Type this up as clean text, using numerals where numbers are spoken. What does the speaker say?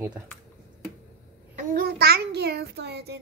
안 그러면 다른 계란 써야 돼.